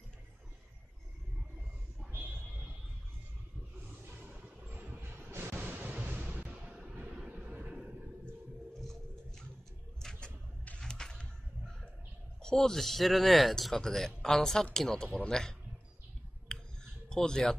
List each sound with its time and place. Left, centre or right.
4.2 s music: right
5.0 s waves: right
5.5 s waves: right
6.1 s music: right
7.2 s vehicle: right
9.9 s a sound: centre
12.4 s speech: centre
16.4 s a sound: centre